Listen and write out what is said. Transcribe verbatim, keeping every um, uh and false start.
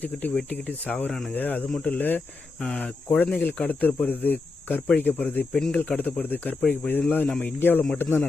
அடிச்சுக்கிட்டு வெட்டிக்கிட்டு சாவுறானுங்க. அது மட்டும் இல்லை, குழந்தைகள் கடத்தப்படுறது, கற்பழிக்கப்படுறது, பெண்கள் கடத்தப்படுறது, கற்பழிக்கப்படுறது, இதெல்லாம் நம்ம இந்தியாவில் மட்டும்தான்.